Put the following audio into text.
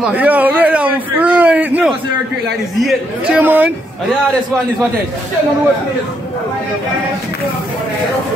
Yo, brother, I'm afraid. No. Earthquake like this yet. Come on. And the hardest one is what it.